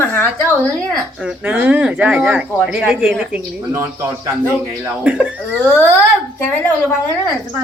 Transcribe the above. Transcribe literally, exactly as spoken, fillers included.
มาหาเจ้านะเนี่ย เออเออใช่ใช่อันนี้นี่จริงนี่จริงอันนี้ มันนอนกอดกันได้ไงเรา เออใช่ไหมเราระวังนะสบาย